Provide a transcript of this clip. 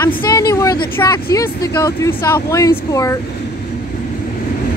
I'm standing where the tracks used to go through South Williamsport.